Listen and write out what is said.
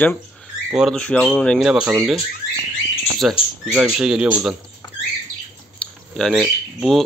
Bu arada şu yavrunun rengine bakalım bir. Güzel. Güzel bir şey geliyor buradan. Yani bu.